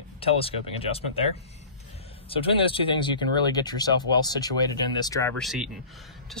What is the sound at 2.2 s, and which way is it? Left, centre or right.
Speech, centre.